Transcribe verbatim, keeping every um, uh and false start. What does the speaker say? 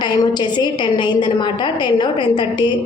Time వచ్చేసి ten అయిందనమాట. Ten ten thirty.